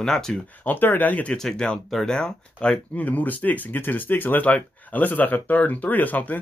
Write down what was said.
Not to. On third down, you can take down third down. Like, you need to move the sticks and get to the sticks unless it's like a 3rd and 3 or something.